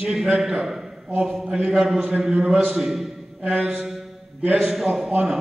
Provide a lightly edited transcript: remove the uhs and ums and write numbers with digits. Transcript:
Chief Rector of Aligarh Muslim University, as guest of honor.